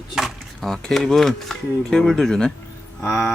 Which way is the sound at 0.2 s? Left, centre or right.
Centre.